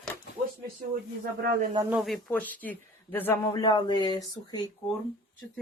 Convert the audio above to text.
Ось ми сьогодні забрали на Новій пошті, де замовляли сухий корм.